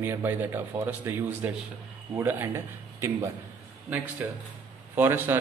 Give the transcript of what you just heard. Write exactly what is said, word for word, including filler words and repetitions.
Nearby that uh, forest, they use that wood and timber. Next, uh, forests are.